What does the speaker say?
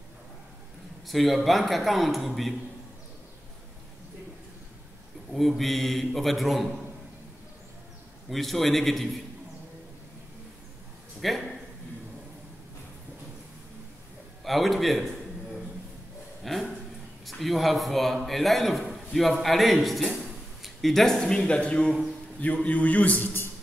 So your bank account will be overdrawn, will show a negative. Okay? Are we together? Huh? So you have a line of, you have arranged. Eh? It doesn't mean that you use it.